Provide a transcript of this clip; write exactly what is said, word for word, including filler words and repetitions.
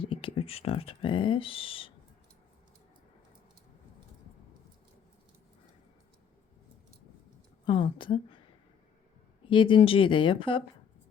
iki, üç, dört, beş, altı, yedinciyi de yapıp.